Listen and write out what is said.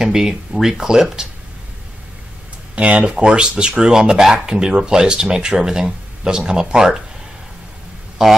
Can be reclipped, and of course the screw on the back can be replaced to make sure everything doesn't come apart.